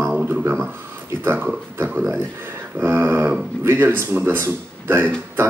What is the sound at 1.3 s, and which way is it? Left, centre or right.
Speech, right.